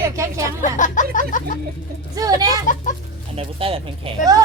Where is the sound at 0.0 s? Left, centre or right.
Centre.